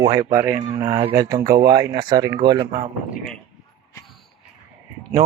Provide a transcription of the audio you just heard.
Buhay pa rin na ganitong gawain na saranggola, mga kamunti. No.